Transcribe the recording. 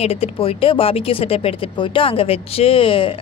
எடுத்துகிட்டு போயிட்டு, barbecue setup எடுத்துகிட்டு போயிட்டு அங்கே வச்சு.